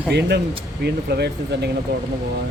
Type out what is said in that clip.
വീണ്ടും വീണ്ടും ഫ്ലവേഴ്സിൽ തന്നെ ഇങ്ങനെ തുടർന്ന് പോകാൻ.